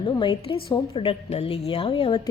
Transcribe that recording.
ಮೈತ್ರಿ ಹೋಮ್ ಪ್ರಾಡಕ್ಟ್ನಲ್ಲಿ ಯಾವ ಯಾವ.